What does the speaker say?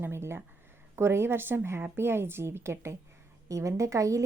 കുറേ വർഷം ഹാപ്പിയായി ജീവിക്കട്ടെ. ഇവന്റെ കയ്യിൽ.